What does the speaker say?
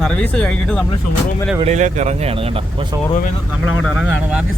Service കഴിഞ്ഞിട്ട് നമ്മൾ ഷോറൂമിന്റെ വെളിയിലേക്ക് ഇറങ്ങുകയാണ് കേട്ടോ. അപ്പോൾ ഷോറൂമിൽ നിന്ന് നമ്മളങ്ങോട്ട് ഇറങ്ങുകയാണ്. ബാക്കി.